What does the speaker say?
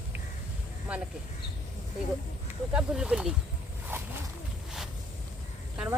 మనకి. ఇగో ఇంకా బుల్లి బుల్లి.